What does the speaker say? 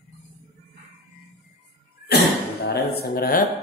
उदाहरण संग्रह।